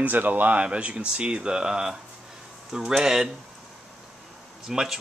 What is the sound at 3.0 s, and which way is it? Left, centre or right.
Speech, centre.